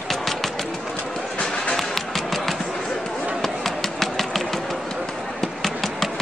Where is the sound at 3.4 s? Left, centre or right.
Centre.